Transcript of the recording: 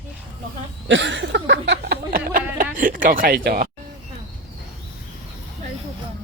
เหรอคะ อะไรนะ เกาไข่จ๋อ ใช้ทุกวัน